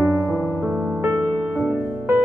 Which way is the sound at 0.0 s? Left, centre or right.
Right.